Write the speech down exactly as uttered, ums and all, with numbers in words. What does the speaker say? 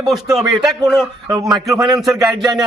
বসতে হবে, এটা কোনো মাইক্রো ফাইন্যান্সের গাইডলাইনে।